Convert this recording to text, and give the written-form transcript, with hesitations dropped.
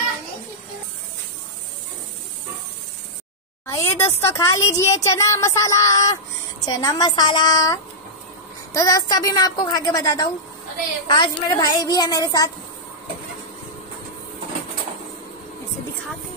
आइए दोस्तों खा लीजिए चना मसाला, चना मसाला। तो दोस्तों अभी मैं आपको खा के बताता हूँ। आज मेरे भाई भी है मेरे साथ, ऐसे दिखाते।